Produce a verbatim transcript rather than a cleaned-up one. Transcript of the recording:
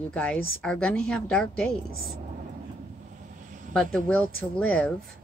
You guys are gonna have dark days, but the will to live.